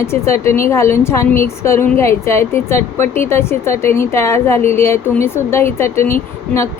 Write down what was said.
चटणी घालून छान मिक्स करून घ्यायचं आहे. ती चटपटीत अशी चटणी तयार झालेली आहे. तुम्हीसुद्धा ही चटणी नक्की.